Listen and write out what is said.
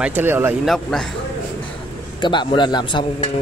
Máy chất liệu là inox này. Các bạn một lần làm xong.